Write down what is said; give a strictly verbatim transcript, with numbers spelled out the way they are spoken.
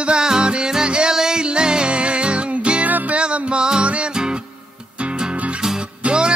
Out in a L A land, get up in the morning. Go.